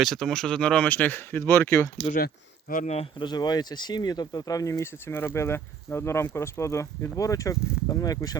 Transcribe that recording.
Тому що з однорамочних відборків дуже гарно розвиваються сім'ї. Тобто в травні місяці ми робили на одну рамку розплоду відборочок, там, ну, якусь ще.